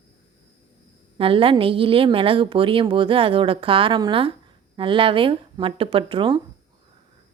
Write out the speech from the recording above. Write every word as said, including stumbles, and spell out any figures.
நல்லா நெய்யிலே மிளகு பொரியும் போது அதோட காரம்லாம் நல்லாவே மட்டுப்பட்டுரும்.